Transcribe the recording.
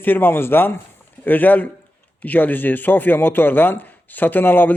Firmamızdan özel jaluzi Sofya Motor'dan satın alabilirsiniz.